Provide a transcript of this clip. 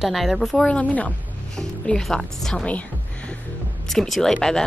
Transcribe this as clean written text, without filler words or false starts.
Done either before, let me know. What are your thoughts? Tell me. It's gonna be too late by then.